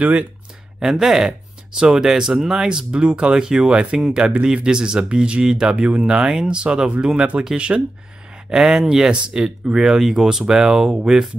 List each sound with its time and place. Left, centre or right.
0.0 s speech: right
0.7 s speech: centre